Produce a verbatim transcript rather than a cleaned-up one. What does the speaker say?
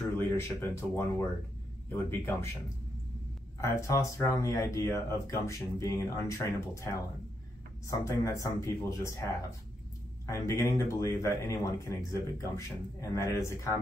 True leadership into one word, it would be gumption. I have tossed around the idea of gumption being an untrainable talent, something that some people just have. I am beginning to believe that anyone can exhibit gumption, and that it is a combination.